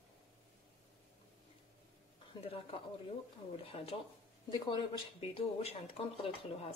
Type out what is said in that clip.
ندير هكا اوريو أول حاجة، ديكوريو باش حبيتو واش عندكم، تقدروا تخلوها.